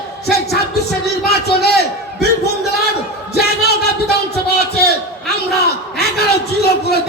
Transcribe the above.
সেই 26শে নির্বাচনে বীরভূম জেলার যে 11টা বিধানসভা আছে, আমরা 11-0 করে।